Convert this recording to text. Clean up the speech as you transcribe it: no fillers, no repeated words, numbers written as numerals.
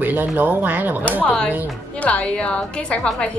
Bị lên lố quá là vẫn rất là tự nhiên. Với lại cái sản phẩm này thì.